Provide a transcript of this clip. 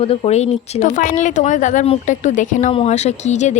করেই নিচ্ছিলাম। তো ফাইনালি তোমাদের দাদার মুখটা একটু দেখে নাও, মহাশয় কি যে।